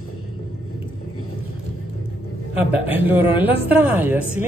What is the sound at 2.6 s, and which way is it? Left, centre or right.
Speech, centre.